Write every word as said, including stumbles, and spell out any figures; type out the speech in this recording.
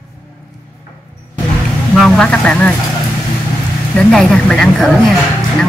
Ngon quá các bạn ơi. Đến đây nè, mình ăn thử nha. Ăn.